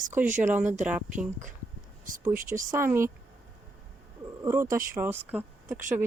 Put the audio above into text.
Zielony draping. Spójrzcie sami. Ruda Śląska. Także.